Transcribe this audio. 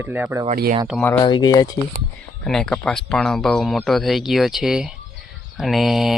એટલે આપણે વાડીએ આંટો મારવા આવી ગયા છીએ અને કપાસ પણ બહુ મોટો થઈ ગયો છે અને.